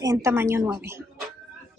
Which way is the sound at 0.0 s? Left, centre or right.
Centre.